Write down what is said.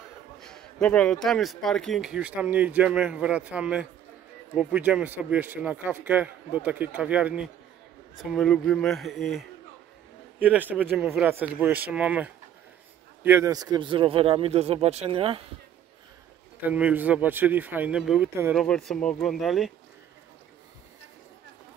Dobra, no tam jest parking, już tam nie idziemy, wracamy, bo pójdziemy sobie jeszcze na kawkę do takiej kawiarni, co my lubimy i resztę będziemy wracać, bo jeszcze mamy jeden sklep z rowerami do zobaczenia. Ten my już zobaczyli, fajny był ten rower, co my oglądali.